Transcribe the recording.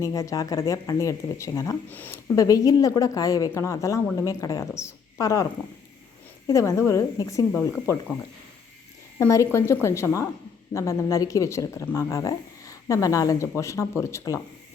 நீங்கள் ஜாக்கிரதையாக பண்ணி எடுத்து வச்சிங்கன்னா நம்ம வெயிலில் கூட காய வைக்கணும், அதெல்லாம் ஒன்றுமே கிடையாது, சூப்பராக இருக்கும். இதை வந்து ஒரு மிக்சிங் பவுலுக்கு போட்டுக்கோங்க. இந்த மாதிரி கொஞ்சம் கொஞ்சமாக நம்ம அந்த நறுக்கி வச்சுருக்கிற மாங்காவை நம்ம 4-5 போர்ஷனாக பொரிச்சுக்கலாம்.